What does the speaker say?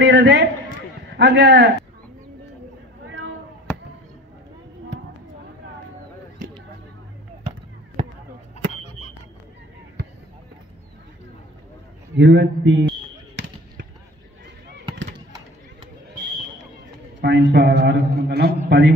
அங்க 20 point for RS Mangalam.